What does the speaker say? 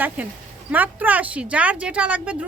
দেখেন মাত্র 80, যার যেটা লাগবে।